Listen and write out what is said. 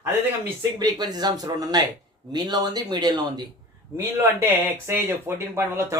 అదేవిధంగా missing frequency sums రెండు ఉన్నాయి, మీన్లో ఉంది, మీడియంలో ఉంది. మీన్లో అంటే ఎక్సర్సైజ్ 14.1లో.